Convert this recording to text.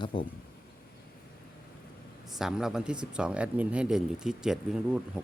ครับผม สำหรับวันที่ 12 แอดมินให้เด่นอยู่ที่ 7 วิ่งรูด